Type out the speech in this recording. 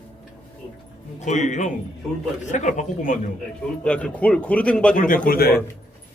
거의 형 겨울 바지. 색깔 바꿨구만요. 네, 겨울 야, 그 고르댕 바지로 골대 골대. 바꿨구만.